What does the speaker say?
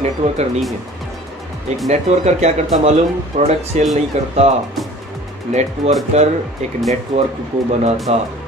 Networker नहीं है। एक नेटवर्कर क्या करता मालूम? प्रोडक्ट सेल नहीं करता। नेटवर्कर एक नेटवर्क को बनाता।